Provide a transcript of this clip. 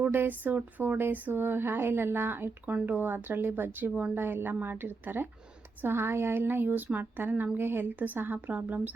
2 days 4 days ಆಯಿಲೆಲ್ಲ ಇಟ್ಕೊಂಡು ಅದರಲ್ಲಿ ಬಜ್ಜಿ, ಬೋಂಡ ಎಲ್ಲ ಮಾಡಿರ್ತಾರೆ. ಸೊ ಆ ಆಯಿಲ್ನ ಯೂಸ್ ಮಾಡ್ತಾರೆ. ನಮಗೆ ಹೆಲ್ತ್ ಸಹ ಪ್ರಾಬ್ಲಮ್ಸ್.